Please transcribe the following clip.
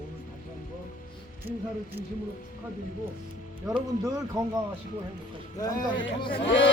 오늘 다시 한번 행사를 진심으로 축하드리고 여러분 늘 건강하시고 행복하시고 감사합니다.